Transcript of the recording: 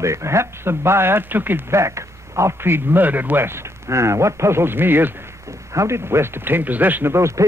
Perhaps the buyer took it back after he'd murdered West. What puzzles me is, how did West obtain possession of those papers?